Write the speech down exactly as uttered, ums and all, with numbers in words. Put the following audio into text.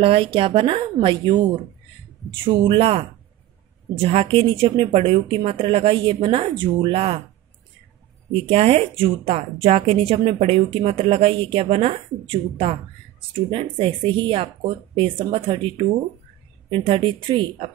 लगाई, क्या बना? मयूर। झूला, झा के नीचे अपने बड़े ऊ की मात्रा लगाई, ये बना झूला। ये क्या है? जूता। जा के नीचे अपने बड़े ऊ की मात्रा लगाई, ये क्या बना? जूता। स्टूडेंट्स, ऐसे ही आपको page number thirty two and thirty three।